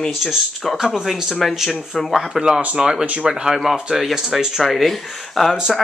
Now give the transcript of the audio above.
Amy's just got a couple of things to mention from what happened last night when she went home after yesterday's training. So